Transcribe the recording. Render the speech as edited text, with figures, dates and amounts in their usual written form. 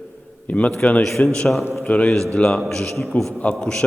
I Matka Najświętsza, która jest dla grzeszników akuszerem.